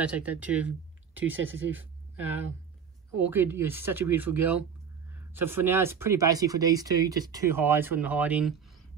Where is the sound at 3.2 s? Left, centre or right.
Centre.